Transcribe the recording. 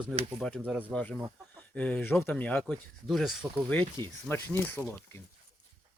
Розміру побачимо, зараз зважимо. Жовта м'якоть, дуже соковиті, смачні, солодкі.